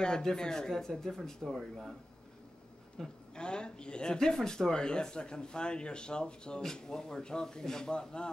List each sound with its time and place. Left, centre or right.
0.0 s speech: centre
1.6 s speech: centre
3.0 s speech: centre